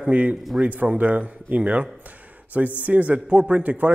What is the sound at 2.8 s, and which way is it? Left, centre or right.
Speech, right.